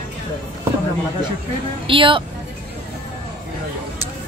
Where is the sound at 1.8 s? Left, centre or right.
Right.